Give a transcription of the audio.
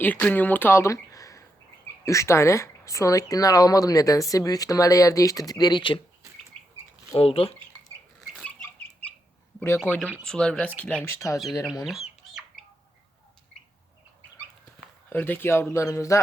İlk gün yumurta aldım. 3 tane. Sonraki günler alamadım nedense. Büyük ihtimalle yer değiştirdikleri için oldu. Buraya koydum. Sular biraz kirlenmiş. Tazelerim onu. Ördek yavrularımız da.